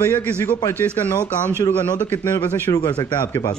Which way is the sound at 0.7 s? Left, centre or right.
Left.